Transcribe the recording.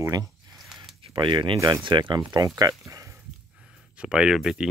Ni supaya ni, dan saya akan tongkat supaya dia lebih tinggi.